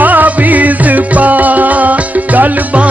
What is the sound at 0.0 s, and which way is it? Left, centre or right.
Music, right.